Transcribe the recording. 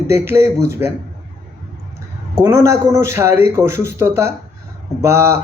দেখলেই বুঝবেন কোনো না কোনো শারীরিক অসুস্থতা বা।